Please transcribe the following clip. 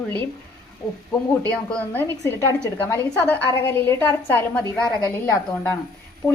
ഉള്ളിയും ഉപ്പും കൂട്ടി നമുക്കൊന്ന് മിക്സിയിലിട്ട് അടിച്ചെടുക്കാം. അല്ലെങ്കിൽ അരകല്ലിലിട്ട് അരച്ചാലും മതി, അരകല്ലില്ലാത്തതുകൊണ്ടാണ്. പുളി.